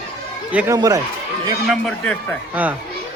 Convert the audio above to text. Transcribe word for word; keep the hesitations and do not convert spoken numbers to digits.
एक नंबर आहे. एक नंबर टेस्ट आहे. हा.